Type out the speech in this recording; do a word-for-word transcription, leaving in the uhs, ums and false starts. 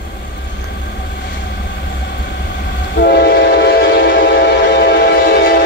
(no speech)